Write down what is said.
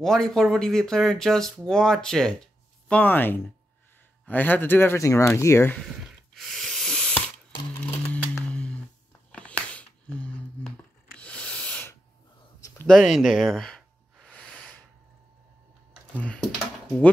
Waudi portable DVD player and just watch it. Fine. I have to do everything around here. Let's put that in there.